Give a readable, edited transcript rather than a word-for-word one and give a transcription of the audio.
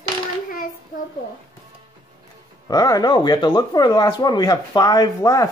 The one has purple. I know. We have to look for the last one. We have 5 left.